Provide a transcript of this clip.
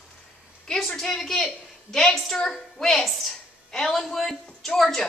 Gift certificate, Dexter West, Ellenwood, Georgia.